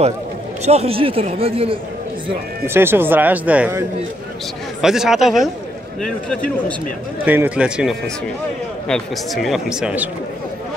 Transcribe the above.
شاخر جيت الرحبه ديال الزرع. مشى يشوف الزرع اش داير. هادي شحال عطاو في هذا؟ 32 و500. 32 و500، 1625.